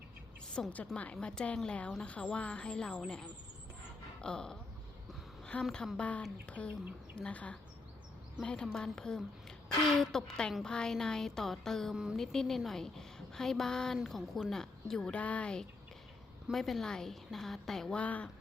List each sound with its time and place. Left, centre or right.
0.6 s speech: centre
4.2 s a sound: centre
5.7 s a woman's voice: centre
16.5 s a woman's voice: centre
18.0 s speech: centre